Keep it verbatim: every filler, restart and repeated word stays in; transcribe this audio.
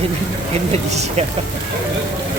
Indonesia.